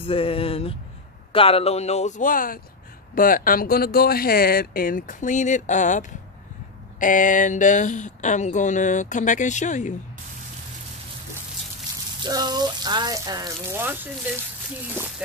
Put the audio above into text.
And God alone knows what. But I'm gonna go ahead and clean it up, and I'm gonna come back and show you. So I am washing this piece.